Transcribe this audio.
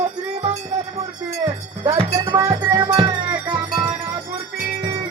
श्री मंगलमूर्ती, दर्शन मात्रे माने कामना पूर्ती.